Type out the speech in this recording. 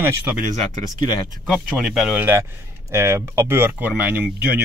Egy stabilizátor, ezt ki lehet kapcsolni belőle, a bőrkormányunk gyönyörű.